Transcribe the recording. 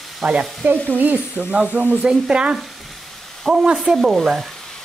Olha, feito isso, nós vamos entrar com a cebola.